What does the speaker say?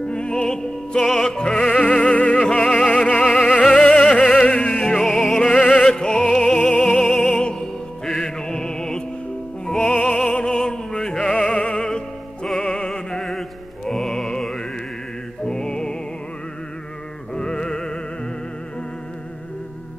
Mutta köyhänä ei ole tohtinut, vaan on jättänyt paikoilleen.